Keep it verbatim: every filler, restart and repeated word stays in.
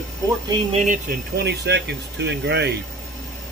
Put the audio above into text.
fourteen minutes and twenty seconds to engrave.